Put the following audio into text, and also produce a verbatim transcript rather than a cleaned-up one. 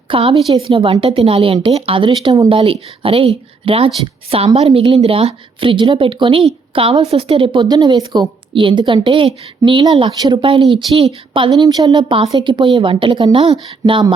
కావ్య చేసిన వంట తినాలి అంటే అదృష్టం ఉండాలి. అరే రాజ్, సాంబార్ మిగిలిందిరా, ఫ్రిడ్జ్లో పెట్టుకొని కావాల్సి వస్తే రేపొద్దున్న వేసుకో. ఎందుకంటే నీలా లక్ష రూపాయలు ఇచ్చి పది నిమిషాల్లో పాసెక్కిపోయే వంటల కన్నా నా.